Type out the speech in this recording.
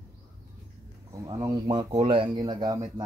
Kung anong mga kulay ang ginagamit.